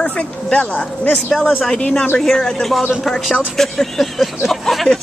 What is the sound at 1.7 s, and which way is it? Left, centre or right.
Speech, centre.